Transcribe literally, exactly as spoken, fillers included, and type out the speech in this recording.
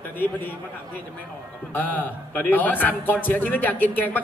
ตอนนี้พอดีมะขามเทศจะไม่ออกครับ เออ ตอนนี้ อ๋อสั่งก่อนเสียชีวิตอยากกินแกงมะ